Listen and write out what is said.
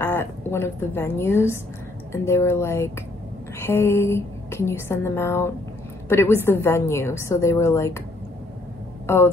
At one of the venues, and they were like, hey, can you send them out? But it was the venue, so they were like, oh,